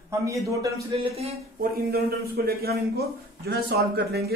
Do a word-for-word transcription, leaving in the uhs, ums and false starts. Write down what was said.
हम ये दो टर्म्स ले लेते हैं और इन दोनों टर्म्स को लेके हम इनको जो है सॉल्व कर लेंगे।